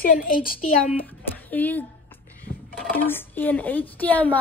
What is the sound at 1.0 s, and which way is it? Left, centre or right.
Speech, centre.